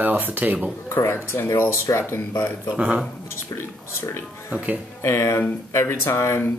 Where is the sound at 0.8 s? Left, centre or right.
Left.